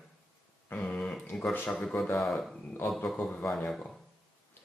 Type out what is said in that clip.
gorsza wygoda odblokowywania go.